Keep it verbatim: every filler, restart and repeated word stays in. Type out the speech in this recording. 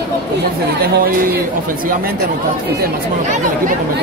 ¿Cómo te sentiste hoy ofensivamente? Anotaste, fuiste el máximo anotador del equipo con.